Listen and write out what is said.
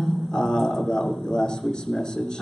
about last week's message.